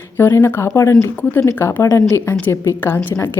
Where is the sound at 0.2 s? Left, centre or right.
Left.